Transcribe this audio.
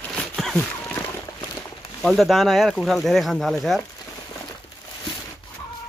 अहिले त दाना यार कुखुराले धेरै खान थालेछ यार।